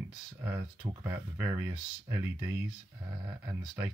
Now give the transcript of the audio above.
To talk about the various LEDs and the state.